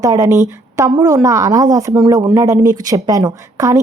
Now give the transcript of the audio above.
తమ్ముడు నా అనాథాశ్రమంలో ఉన్నాడని మీకు చెప్పాను. కానీ.